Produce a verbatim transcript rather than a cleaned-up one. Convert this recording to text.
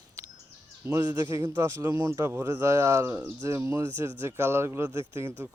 মরিচ দেখে কিন্তু আসলে মনটা ভরে যায়। আর যে মরিচের যে কালারগুলো দেখতে কিন্তু।